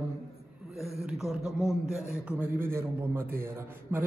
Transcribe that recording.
Ricordo Monte è come rivedere un po' Matera.